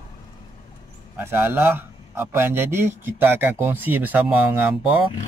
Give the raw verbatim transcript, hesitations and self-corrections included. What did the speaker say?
Masalah apa yang jadi, kita akan kongsi bersama dengan hampa.